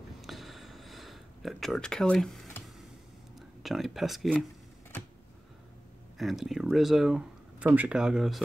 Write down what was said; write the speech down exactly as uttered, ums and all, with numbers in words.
Got George Kelly, Johnny Pesky, Anthony Rizzo from Chicago, so.